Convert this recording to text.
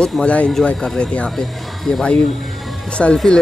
बहुत मज़ा एंजॉय कर रहे थे यहाँ पे। ये भाई सेल्फी ले।